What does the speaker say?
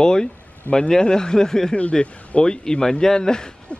Hoy, mañana, el de hoy y mañana.